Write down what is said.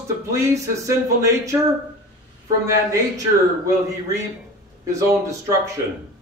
To please his sinful nature, from that nature will he reap his own destruction.